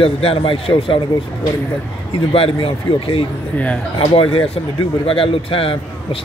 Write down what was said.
Does a dynamite show, so I want to go support him. But he's invited me on a few occasions. Yeah. I've always had something to do, but if I got a little time, I'm gonna